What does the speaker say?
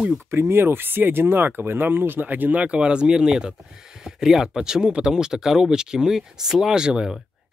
К примеру, все одинаковые. Нам нужно одинаково размерный этот ряд. Почему? Потому что коробочки мы слаживаем.